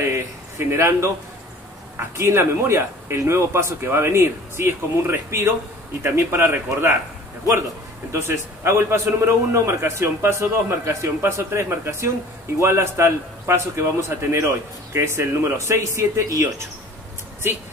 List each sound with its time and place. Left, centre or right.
0.1 s a man's voice: right
8.1 s a man's voice: right